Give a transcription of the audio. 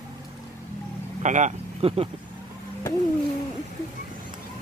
看看。